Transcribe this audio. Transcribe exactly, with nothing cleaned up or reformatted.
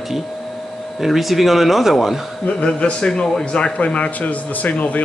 T and receiving on another one. The, the, the signal exactly matches the signal the